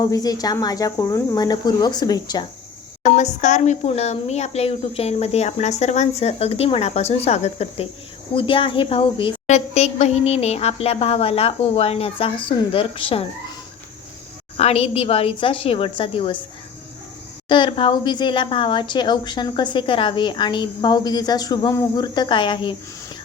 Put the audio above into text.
भाऊबीजेच्या माझ्याकडून मनपूर्वक शुभेच्छा. नमस्कार, मी पूनम. मी आपल्या यूट्यूब चॅनलमध्ये आपणा सर्वांचं अगदी मनापासून स्वागत करते. उद्या आहे भाऊबीज. प्रत्येक बहिणीने आपल्या भावाला ओवाळण्याचा हा सुंदर क्षण आणि दिवाळीचा शेवटचा दिवस. तर भाऊबीजेला भावाचे औक्षण कसे करावे आणि भाऊबीजेचा शुभ मुहूर्त काय आहे?